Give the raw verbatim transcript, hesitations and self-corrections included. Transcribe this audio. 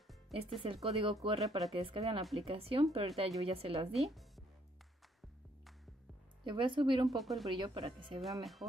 Este es el código Q R para que descarguen la aplicación, pero ahorita yo ya se las di. Le voy a subir un poco el brillo para que se vea mejor.